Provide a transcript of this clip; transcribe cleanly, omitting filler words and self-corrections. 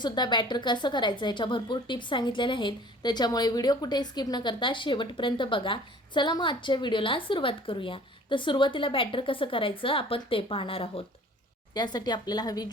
सुद्धा बॅटर कसं करायचं याच्या भरपूर टिप्स सांगितलेल्या आहेत, त्याच्यामुळे व्हिडिओ कुठे स्किप न करता शेवटपर्यंत बघा. चला मग आजच्या व्हिडिओला सुरुवात करूया. तर सुरुवातीला बॅटर कसं करायचं आपण ते पाहणार आहोत. त्यासाठी आपल्याला हवी.